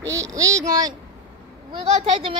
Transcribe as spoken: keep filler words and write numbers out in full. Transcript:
We we going we gonna take the.